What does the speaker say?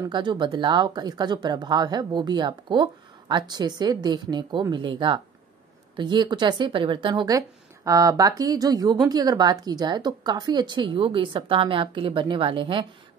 का जो बदलाव का इसका जो प्रभाव है वो भी आपको अच्छे से देखने को मिलेगा। तो ये कुछ ऐसे परिवर्तन हो गए। बाकी जो योगों की अगर बात की जाए तो काफी अच्छे योग इस सप्ताह में आपके लिए बनने वाले हैं।